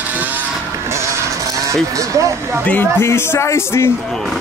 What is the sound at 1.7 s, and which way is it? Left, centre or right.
Speech, right.